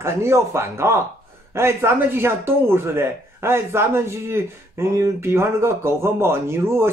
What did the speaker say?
你要反抗。哎，咱们就像动物似的，哎，咱们去，比方这个狗和猫，你如果。